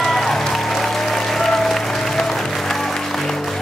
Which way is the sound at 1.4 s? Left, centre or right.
Centre.